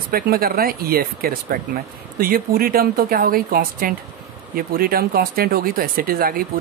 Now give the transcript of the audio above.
Respect में कर रहे हैं, EF के रिस्पेक्ट में। तो ये पूरी टर्म तो क्या हो गई, कांस्टेंट, ये पूरी टर्म कांस्टेंट हो गई, तो as it is आ गई।